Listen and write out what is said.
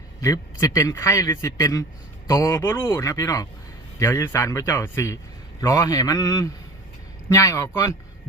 หรือสิเป็นไข่หรือสิเป็นโตบ่รู้นะพี่น้อง เดี๋ยวอีสานพระเจ้าสิรอให้มัน ย้ายออกก่อน